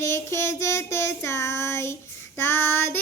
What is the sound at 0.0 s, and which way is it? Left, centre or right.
Child singing, left.